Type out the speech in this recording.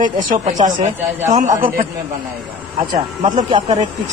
Rate 150 है, तो हम अगर 100 में बनाएगा। अच्छा, मतलब कि आपका रेट फिक्स।